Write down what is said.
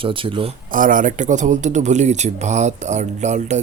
ছিল। আর আরেকটা কথা বলতে তো ভুলে গেছি, ভাত আর ডালটা।